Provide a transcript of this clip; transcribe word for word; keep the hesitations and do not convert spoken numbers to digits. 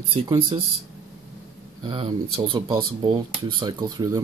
sequences. Um, it's also possible to cycle through them.